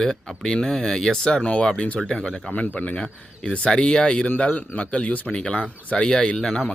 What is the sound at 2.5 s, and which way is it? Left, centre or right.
Speech, left.